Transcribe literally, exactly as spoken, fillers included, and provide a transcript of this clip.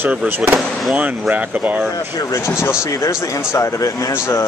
Servers with one rack of our here, Rich, as you'll see, there's the inside of it, and there's a